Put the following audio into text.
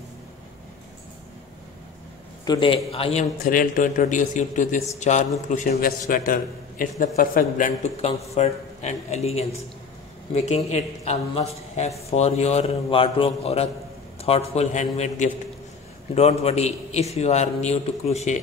Today, I am thrilled to introduce you to this charming crochet vest sweater. It's the perfect blend to comfort and elegance, making it a must-have for your wardrobe or a thoughtful handmade gift. Don't worry if you are new to crochet.